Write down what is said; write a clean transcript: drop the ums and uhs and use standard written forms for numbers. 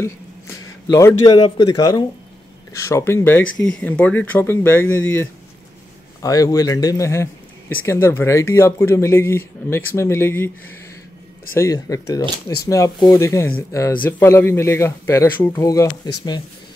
Lord जी आज आपको दिखा रहा हूँ शॉपिंग बैग्स की, imported shopping bags हैं जी। ये आए हुए लंडे में हैं। इसके अंदर वैरायटी आपको जो मिलेगी मिक्स में मिलेगी, सही है, रखते जाओ। इसमें आपको देखें ज़िप वाला भी मिलेगा, पैराशूट होगा इसमें।